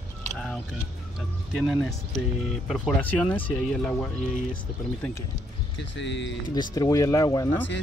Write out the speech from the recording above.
Ah, ok. Tienen perforaciones y ahí el agua, y ahí permiten que se distribuye el agua, ¿no? Así es.